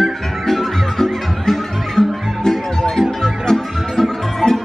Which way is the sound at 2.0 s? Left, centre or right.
Left.